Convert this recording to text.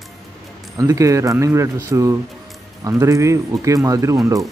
అందుకే running letters అందరివి ఒకే మాదిరి ఉండవు.